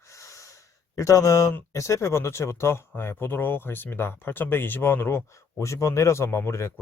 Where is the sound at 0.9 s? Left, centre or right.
Left.